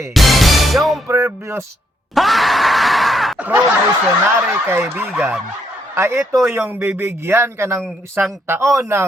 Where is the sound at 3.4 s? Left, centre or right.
Right.